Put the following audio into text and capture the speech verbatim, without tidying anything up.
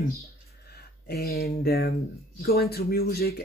And um, going through music.